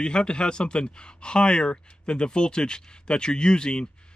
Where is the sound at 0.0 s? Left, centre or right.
Left.